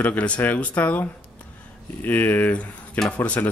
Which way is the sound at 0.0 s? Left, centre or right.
Centre.